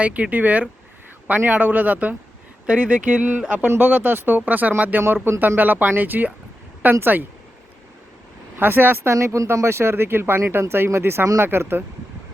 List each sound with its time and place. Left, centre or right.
0.0 s speech: right
5.0 s speech: right
8.5 s speech: right
9.0 s speech: right
9.6 s speech: right